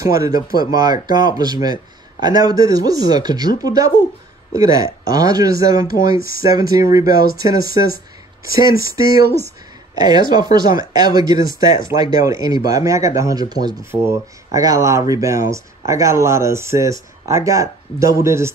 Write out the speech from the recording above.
Wanted to put my accomplishment. I never did this. What's this, a quadruple double? Look at that. 107 points, 17 rebounds, 10 assists, 10 steals. Hey, that's my first time ever getting stats like that with anybody. I mean, I got the 100 points before. I got a lot of rebounds. I got a lot of assists. I got double-digit.